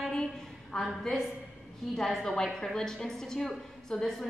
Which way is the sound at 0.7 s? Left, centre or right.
Centre.